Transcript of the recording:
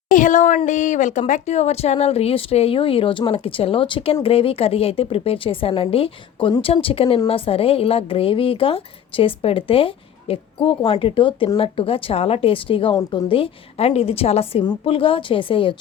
Hello అండి, welcome back to our channel Riyu Shreyu. ఈరోజు మన కిచెన్లో chicken gravy curry అయితే ప్రిపేర్ చేశానండి. కొంచెం చికెన్ ఉన్నా సరే ఇలా గ్రేవీగా చేసి పెడితే ఎక్కువ క్వాంటిటీ తిన్నట్టుగా చాలా టేస్టీగా ఉంటుంది. అండ్ ఇది చాలా సింపుల్గా చేసేయచ్చు.